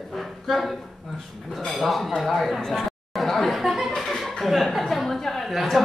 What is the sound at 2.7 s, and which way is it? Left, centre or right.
Chatter, centre.